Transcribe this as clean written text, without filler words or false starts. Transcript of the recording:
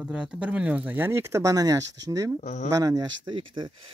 Kvadrati 1 million so'm. Ya'ni ikkita banan yashikda, shundaymi? Banan yashikda ikkita.